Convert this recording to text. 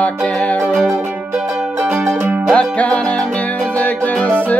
Rock and roll. That kind of music just